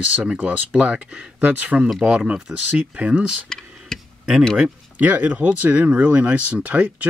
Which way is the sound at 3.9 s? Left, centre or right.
Centre.